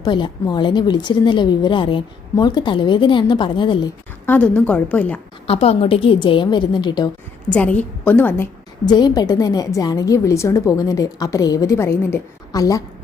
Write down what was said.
കുഴപ്പമില്ല, മോളെന്നെ വിളിച്ചിരുന്നല്ലോ വിവരം അറിയാൻ. മോൾക്ക് തലവേദനയാണെന്ന് പറഞ്ഞതല്ലേ? അതൊന്നും കുഴപ്പമില്ല. അപ്പോൾ അങ്ങോട്ടേക്ക് ജയം വരുന്നുണ്ട് കേട്ടോ. ജാനകി ഒന്ന് വന്നേ. ജയം പെട്ടെന്ന് തന്നെ ജാനകിയെ വിളിച്ചോണ്ട് പോകുന്നുണ്ട്. അപ്പൊ രേവതി പറയുന്നുണ്ട്, അല്ല,